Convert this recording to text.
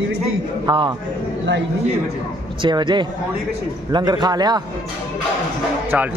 हाँ, 6 बजे लंगर खा लिया। चल।